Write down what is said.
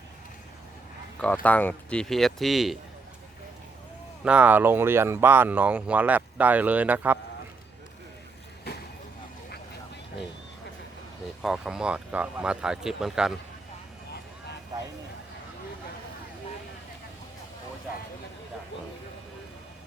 ก็ตั้ง GPS ที่ หน้าโรงเรียนบ้านหนองหัวแรดได้เลยนะครับ นี่พ่อคำมอดก็มาถ่ายคลิปเหมือนกัน